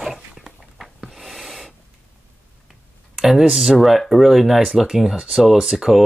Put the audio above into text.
And this is a really nice looking Solo Sikoa.